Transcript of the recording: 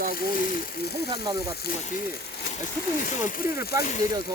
이 홍산마늘 같은 것이 수분이 있으면 뿌리를 빨리 내려서.